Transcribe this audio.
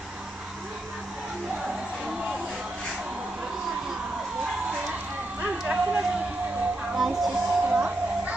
Guys, just.